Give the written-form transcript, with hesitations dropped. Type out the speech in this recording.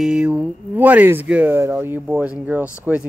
What is good, all you boys and girls, squids.